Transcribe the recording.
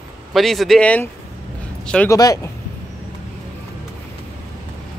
But this is a dead end. Shall we go back?